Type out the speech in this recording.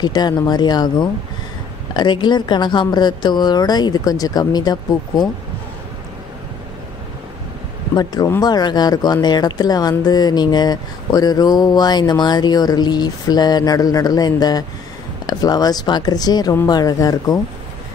கிட்ட அந்த மாதிரி ஆகும். ரெகுலர் கனகாம்பரத்தோட இது கொஞ்சம் கம்மி தான் பூக்கும். பட் ரொம்ப அழகாக இருக்கும். அந்த இடத்துல வந்து நீங்கள் ஒரு ரோவாக இந்த மாதிரி ஒரு லீஃபில் நடுவில் நடுவில் இந்த ஃப்ளவர்ஸ் பார்க்குறச்சே ரொம்ப அழகாக இருக்கும்.